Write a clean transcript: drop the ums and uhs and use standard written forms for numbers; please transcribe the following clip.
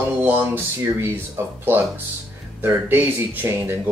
One long series of plugs that are daisy chained and go